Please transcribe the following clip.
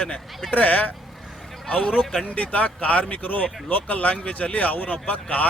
ಬಿಟ್ರೆ ಅವರು ಖಂಡಿತ ಕಾರ್ಮಿಕರು. ಲೋಕಲ್ ಲ್ಯಾಂಗ್ವೇಜ್ ಅಲ್ಲಿ ಅವನೊಬ್ಬ.